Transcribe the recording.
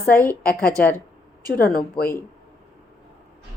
1094।